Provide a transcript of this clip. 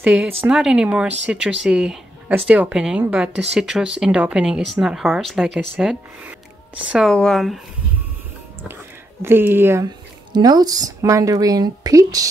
See, it's not any more citrusy as the opening, but the citrus in the opening is not harsh, like I said. So the notes: mandarin, peach.